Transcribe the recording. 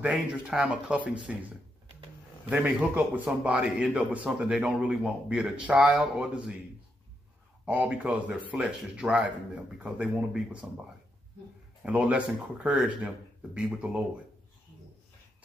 Dangerous time of cuffing season. They may hook up with somebody, end up with something they don't really want, be it a child or a disease, all because their flesh is driving them because they want to be with somebody. And Lord, let's encourage them to be with the Lord.